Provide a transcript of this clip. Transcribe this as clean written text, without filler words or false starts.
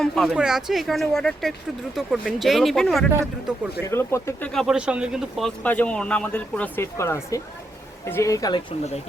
কম করে আছে, এই কারণে অর্ডারটা একটু দ্রুত করবেন, যেই নেবেন অর্ডারটা দ্রুত করবেন। এগুলো প্রত্যেকটা কাপড়ের সঙ্গে কিন্তু ফলস পায়জামা ওড়না আমাদের পুরো সেট করা আছে। এই যে এই কালেকশনটা দেখেন।